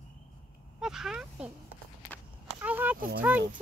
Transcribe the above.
What happened? I had to turn.